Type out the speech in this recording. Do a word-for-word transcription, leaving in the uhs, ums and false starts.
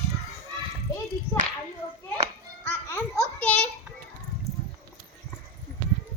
Hey Diksha, are you okay? I am okay.